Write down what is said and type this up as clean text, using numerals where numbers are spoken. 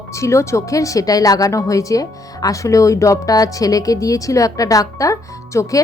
ছিল চোখের, সেটাই লাগানো হয়েছে। আসলে ওই ড্রপটা ছেলেকে দিয়েছিল একটা ডাক্তার চোখের।